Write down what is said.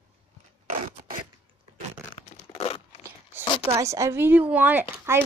So guys, I really want it. I